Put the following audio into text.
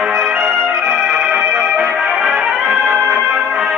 (no speech)